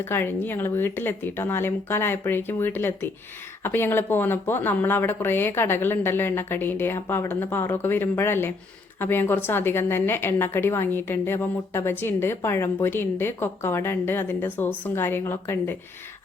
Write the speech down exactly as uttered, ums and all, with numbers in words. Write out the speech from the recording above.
കഴിഞ്ഞ് ഞങ്ങൾ വീട്ടിലെത്തി കേട്ടോ. നാലേ മുക്കാലായപ്പോഴേക്കും വീട്ടിലെത്തി. അപ്പോൾ ഞങ്ങൾ പോന്നപ്പോൾ നമ്മളവിടെ കുറേ കടകളുണ്ടല്ലോ എണ്ണക്കടീന്റെ. അപ്പോൾ അവിടെ നിന്ന് പാറൊക്കെ വരുമ്പോഴല്ലേ, അപ്പോൾ ഞാൻ കുറച്ച് അധികം തന്നെ എണ്ണക്കടി വാങ്ങിയിട്ടുണ്ട്. അപ്പോൾ മുട്ട ബജി ഉണ്ട്, പഴംപൊരി ഉണ്ട്, കൊക്കവട ഉണ്ട്, അതിന്റെ സോസും കാര്യങ്ങളൊക്കെ ഉണ്ട്.